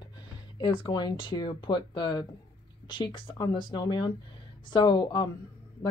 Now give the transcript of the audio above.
Is going to put the cheeks on the snowman. So, like